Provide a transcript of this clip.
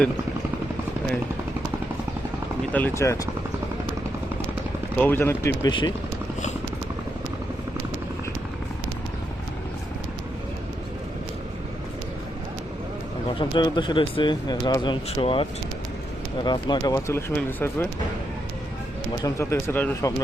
এই মিতালি চ্যাট। তো অভিযানের ট্রিপ বেশি। ভাসানচরের উদ্দেশ্যে রয়েছে রাজহংস 8, রাত 9টা 45 মিনিট ছাড়বে। ভাসানচর থেকে সেটা আসবে স্বপ্ন।